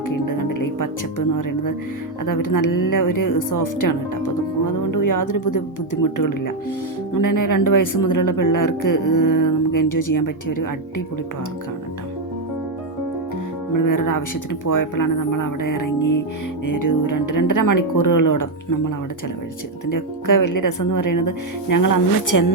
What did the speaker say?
ഉണ്ട് കണ്ടില്ലേ, ഈ പച്ചപ്പ് എന്ന് പറയുന്നത് അത് അവർ നല്ല ഒരു സോഫ്റ്റാണ് കേട്ടോ. അപ്പോൾ അതുകൊണ്ട് യാതൊരു ബുദ്ധിമുട്ടുകളില്ല. അതുകൊണ്ട് തന്നെ 2 വയസ്സ് മുതലുള്ള പിള്ളേർക്ക് നമുക്ക് എൻജോയ് ചെയ്യാൻ പറ്റിയ ഒരു അടിപൊളി പാർക്കാണ് കേട്ടോ. നമ്മൾ വേറൊരു ആവശ്യത്തിന് പോയപ്പോഴാണ് നമ്മളവിടെ ഇറങ്ങി ഒരു 2-2.5 മണിക്കൂറുകളോളം നമ്മളവിടെ ചിലവഴിച്ച്. ഇതിന്റെയൊക്കെ വലിയ രസം എന്ന് പറയുന്നത് ഞങ്ങൾ അന്ന് ചെന്ന